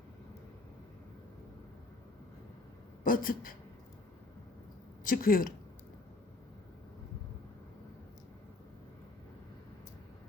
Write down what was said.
Batıp çıkıyorum.